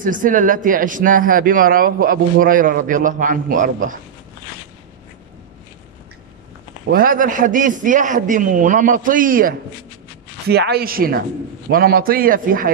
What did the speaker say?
السلسلة التي عشناها بما رواه أبو هريرة رضي الله عنه وأرضاه. وهذا الحديث يهدم نمطية في عيشنا ونمطية في حياتنا.